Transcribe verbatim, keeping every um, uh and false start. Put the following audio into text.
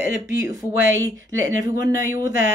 In a beautiful way, letting everyone know you're there.